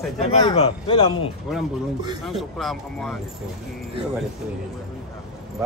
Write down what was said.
Belamu. Obulamu bulungi. Webale kuweereza.